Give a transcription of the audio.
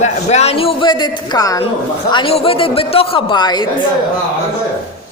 ואני עובדת כאן, אני עובדת בתוך הבית. אין בעיה.